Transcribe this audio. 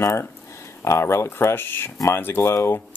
Art, Relic Crush, Minds Aglow,